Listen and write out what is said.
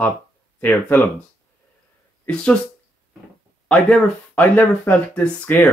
Top favorite films. It's just, I never felt this scared.